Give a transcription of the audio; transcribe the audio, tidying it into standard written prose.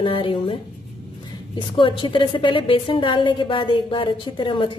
बना रही हूँ मैं। इसको अच्छी तरह से पहले बेसन डालने के बाद एक बार अच्छी तरह मथ।